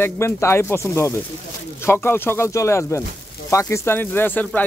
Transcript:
দেখবেন তাই পছন্দ হবে। সকাল সকাল চলে আসবেন। পাকিস্তানি ড্রেসের প্রাইস।